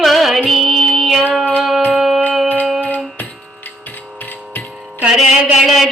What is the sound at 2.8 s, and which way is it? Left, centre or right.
Music, left.